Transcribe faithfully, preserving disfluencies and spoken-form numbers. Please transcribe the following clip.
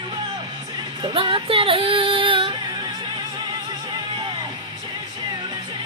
食らってる。